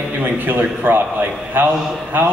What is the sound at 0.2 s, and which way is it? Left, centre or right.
Speech, right.